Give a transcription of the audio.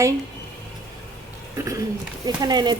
এখানে এনে।